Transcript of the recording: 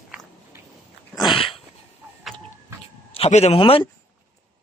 Happy mo human?